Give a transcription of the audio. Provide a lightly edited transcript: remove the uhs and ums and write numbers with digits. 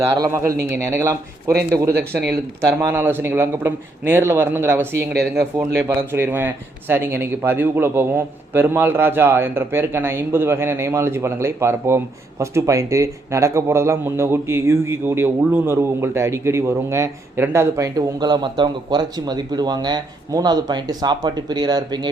தாராளமாக நீங்கள் நினைக்கலாம். குறைந்த குருதட்சணையில் தரமான ஆலோசனைகள் வழங்கப்படும். நேரில் வரணுங்கிற அவசியம் கிடையாதுங்க. ஃபோன்லேயே பலன் சொல்லிடுவேன். சரிங்க, இன்றைக்கி பதிவுக்குள்ளே போவோம். பெருமாள் ராஜா என்ற பேருக்கான 50 வகையான நேமாலஜி பலன்களை பார்ப்போம். ஃபஸ்ட்டு பாயிண்ட்டு, நடக்க போகிறதெல்லாம் முன்னக்கூட்டி யூகிக்கக்கூடிய உள்ளுணர்வு உங்கள்கிட்ட அடிக்கடி வருங்க. இரண்டாவது பாயிண்ட்டு, உங்களை மற்றவங்க குறைச்சி மதிப்பிடுவாங்க. மூணாவது பாயிண்ட்டு, சாப்பாட்டு பிரியராக இருப்பீங்க.